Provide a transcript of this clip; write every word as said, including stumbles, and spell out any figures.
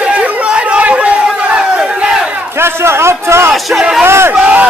Right all the way over. Kesha up top, to your right.